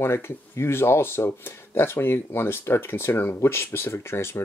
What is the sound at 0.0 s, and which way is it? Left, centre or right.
Speech, left.